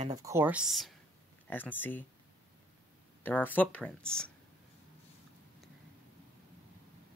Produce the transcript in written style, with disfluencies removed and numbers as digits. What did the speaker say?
And of course, as you can see, there are footprints.